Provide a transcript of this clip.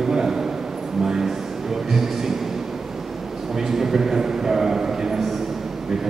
Demorar, mas eu acredito que sim. Principalmente para pequenas.